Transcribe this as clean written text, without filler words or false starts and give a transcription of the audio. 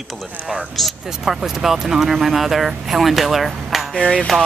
People in parks. This park was developed in honor of my mother, Helen Diller. Very